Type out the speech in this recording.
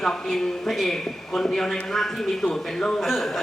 ดอกดินพระเอกคนเดียวในคณะที่มีตูดเป็นโรค